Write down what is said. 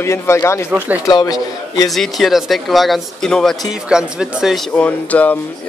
Auf jeden Fall gar nicht so schlecht, glaube ich. Ihr seht hier, das Deck war ganz innovativ, ganz witzig und